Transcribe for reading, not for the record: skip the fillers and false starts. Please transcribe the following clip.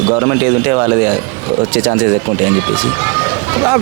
Government ఏది ఉంటే వాళ్ళది వచ్చే ఛాన్సెస్ ఎక్కువ ఉంటాయని చెప్పేసి.